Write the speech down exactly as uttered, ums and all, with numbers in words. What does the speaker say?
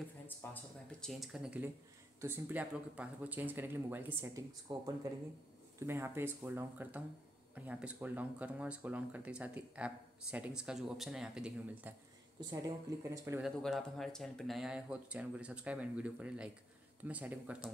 Friends, password को यहाँ पे चेंज करने के लिए तो सिंपली आप लोग के पासवर्ड को चेंज करने के लिए मोबाइल की सेटिंग्स को ओपन करेंगे। तो मैं यहाँ पे स्क्रॉल डाउन करता हूँ और यहाँ पे स्क्रॉल डाउन करूँगा और स्क्रॉल डाउन करते के साथ ही ऐप सेटिंग्स का जो ऑप्शन है यहाँ पे देखने को मिलता है। तो सेटिंग को क्लिक करने से पहले बता दूँ, अगर आप हमारे चैनल पर नए आए हो तो चैनल को subscribe and video करें लाइक। तो मैं सेटिंग को करता हूँ।